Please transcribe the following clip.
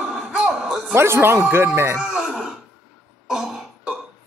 What is wrong with good men?